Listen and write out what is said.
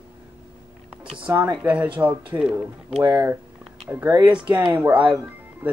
To Sonic the Hedgehog 2, where the greatest game where I've...